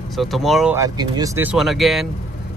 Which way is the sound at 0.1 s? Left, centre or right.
Centre.